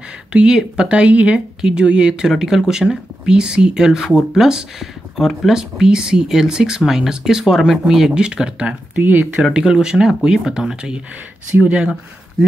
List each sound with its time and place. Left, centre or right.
0.3 s speech: centre
8.9 s speech: right
9.3 s speech: centre